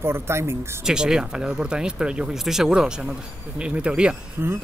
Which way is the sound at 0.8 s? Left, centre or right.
Centre.